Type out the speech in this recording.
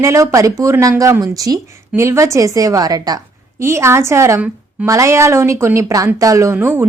తేనెలో పరిపూర్ణంగా ముంచి నిల్వ చేసేవారట. ఈ ఆచారం మలయాలోని కొన్ని ప్రాంతాల్లోనూ.